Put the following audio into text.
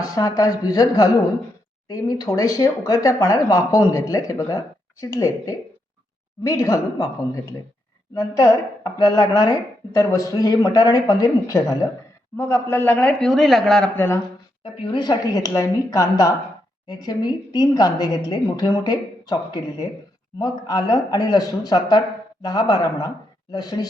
5-6 तास भिजत घालून ते मी थोडेसे उकळत्या पाण्यात वाफवून घेतलेत. हे बघा, शिजलेत ते, मीठ घालून वाफवून घेतले. नंतर आपल्याला लागणार आहे इतर वस्तू, हे मटर आणि पनीर मुख्य झालं. मग आपल्याला लागणार आहे प्युरी लागणार आपल्याला. त्या प्युरीसाठी घेतला आहे मी कांदा. याचे मी 3 कांदे घेतले, मोठे मोठे चॉप केलेले आहेत. मग आलं आणि लसूण 7-8, 10-12 म्हणा लसणी.